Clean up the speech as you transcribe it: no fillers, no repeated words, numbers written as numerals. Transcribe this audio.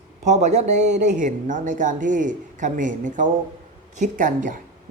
พอบ่าวยอดได้เห็นเนาะในการที่เขมรเนี่ยเขาคิดการใหญ่